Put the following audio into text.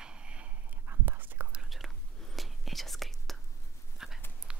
È fantastico, ve lo giuro. E c'è scritto, vabbè,